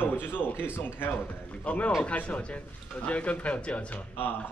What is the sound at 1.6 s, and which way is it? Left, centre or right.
A man's voice, left.